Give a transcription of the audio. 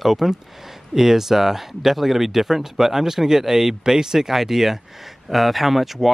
Open is definitely going to be different, but I'm just going to get a basic idea of how much water.